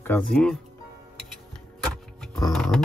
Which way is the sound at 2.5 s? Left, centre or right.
Centre.